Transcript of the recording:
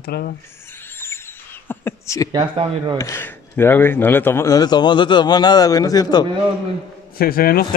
Entrada. Sí. Ya está, mi Robert. Ya, güey, no te tomó nada, güey, ¿no es cierto? Se ven los.